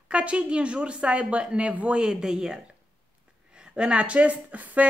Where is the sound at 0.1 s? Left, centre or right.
Right.